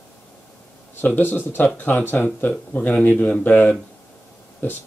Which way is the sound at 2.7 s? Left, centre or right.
Left.